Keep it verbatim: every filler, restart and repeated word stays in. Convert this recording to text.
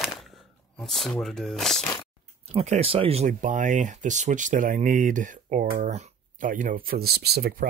Let's see what it is. Okay, so I usually buy the switch that I need, or, uh, you know, for the specific product.